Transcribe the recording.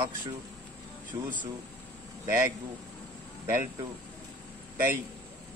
Socks, shoes, bag, belt, tie.